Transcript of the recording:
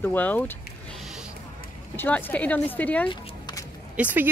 The world. Would you like to get in on this video? It's for you.